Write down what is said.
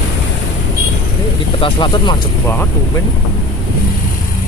Ini di Peta Selatan macet banget tumben.